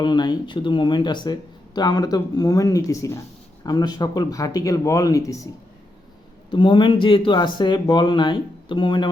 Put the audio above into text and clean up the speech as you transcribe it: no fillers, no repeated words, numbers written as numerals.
নাই, শুধু মোমেন্ট আছে। তো আমরা তো মোমেন্ট নিতেছি না, আমরা সকল ভার্টিক্যাল বল নিতেছি। তো মোমেন্ট যেহেতু আছে, বল নাই, তো মোমেন্ট।